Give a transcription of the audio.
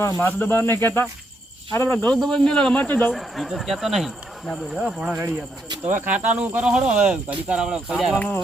માથું દબાવ નહીં કહેતા. અરે આપણે ગળું દબાવી મેલે, અમારે તો જાવ. એ તો કહેતો નહીં. ના બોલે, હવે ભણા રેડી આપણે. તો હવે ખાટાનું કરો હળો, હવે ઘડીક વાર આપણે પડ્યા. ખાટલાનું.